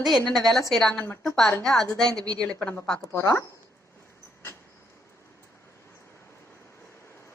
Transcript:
என்னென்ன வேலை செய்கிறாங்கன்னு மட்டும் பாருங்க. அதுதான் இந்த வீடியோவில் இப்போ நம்ம பார்க்க போகிறோம்.